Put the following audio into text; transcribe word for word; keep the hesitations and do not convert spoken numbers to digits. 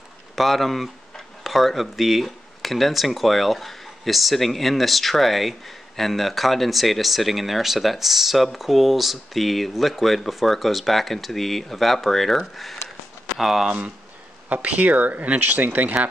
Bottom part of the condensing coil is sitting in this tray, and the condensate is sitting in there, so that subcools the liquid before it goes back into the evaporator. Um, up here, an interesting thing happened.